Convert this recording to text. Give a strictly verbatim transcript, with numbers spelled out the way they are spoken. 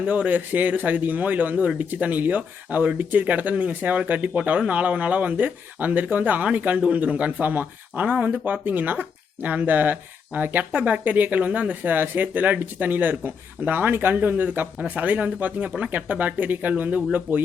வந்து ஒரு சேறு சகதியுமோ இல்லை வந்து ஒரு டிச்சு தண்ணியிலையோ ஒரு டிச்சு இருக்க இடத்துல நீங்கள் சேவல் கட்டி போட்டாலும் நாளாக நாளாக வந்து அந்த இருக்க வந்து ஆணி கண்டு வந்துடும் கன்ஃபார்மாக. ஆனால் வந்து பார்த்தீங்கன்னா அந்த கெட்ட பாக்டீரியாக்கள் வந்து அந்த சேத்துல டிச்சு தண்ணியில் இருக்கும். அந்த ஆணி கண்டு வந்ததுக்கு அப் அந்த சதையில் வந்து பார்த்தீங்க அப்படின்னா கெட்ட பாக்டீரியாக்கள் வந்து உள்ளே போய்.